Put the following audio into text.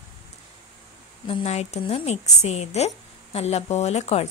നന്നായിട്ടൊന്ന് മിക്സ് ചെയ്ത് നല്ലപോലെ.